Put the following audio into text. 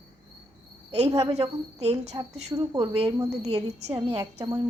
এইভাবে যখন তেল ছাড়তে শুরু করবে, এর মধ্যে দিয়ে দিচ্ছি আমি 1 চামচ।